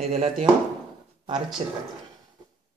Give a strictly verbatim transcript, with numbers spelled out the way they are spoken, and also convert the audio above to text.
இது எல்லாத்தையும் அரைச்சிடுறேன்.